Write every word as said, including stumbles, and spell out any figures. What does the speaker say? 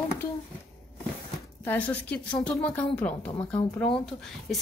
Tá, essas aqui são tudo macarrão pronto, ó, macarrão pronto. Esse